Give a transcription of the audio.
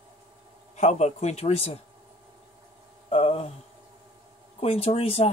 How about Queen Theresa? Queen Theresa!